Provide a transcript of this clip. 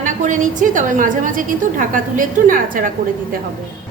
রান্না করে নিচ্ছি, তবে মাঝে মাঝে কিন্তু ঢাকা তুলে একটু নাড়াচাড়া করে দিতে হবে।